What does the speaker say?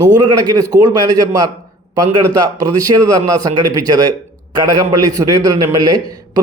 നൂറുകണക്കിന് സ്കൂൾ മാനേജർമാർ പങ്കെടുത്ത പ്രതിഷേധ ധർണ സംഘടിപ്പിച്ചത്. കടകംപള്ളി സുരേന്ദ്രൻ MLA.